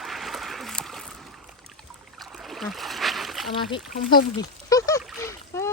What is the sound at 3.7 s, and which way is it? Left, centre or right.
Speech, centre.